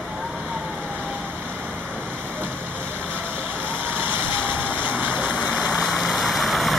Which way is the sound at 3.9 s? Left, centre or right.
Right.